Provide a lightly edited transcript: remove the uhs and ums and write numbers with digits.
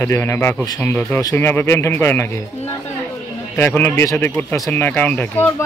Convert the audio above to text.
শাদী হয় না বা খুব সুন্দর। তো সুমি আবার প্রেম টেম করে নাকি? না, প্রেম করি না। তো এখনো বিয়ে শাদী করতেছেন না, কারণটা কি? করবো।